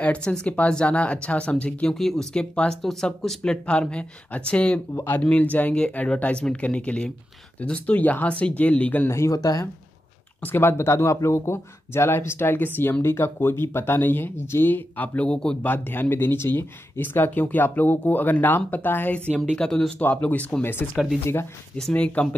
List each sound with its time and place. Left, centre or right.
0.0 s speech: left
1.9 s speech: centre
3.6 s speech: left
9.0 s speech: left
10.4 s speech: left
13.0 s speech: left
15.1 s speech: centre
15.6 s speech: left
19.3 s speech: centre
20.0 s speech: left